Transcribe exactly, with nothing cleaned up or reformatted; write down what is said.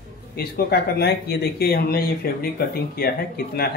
इसको क्या करना है कि ये देखिए हमने ये फैब्रिक कटिंग किया है, कितना है।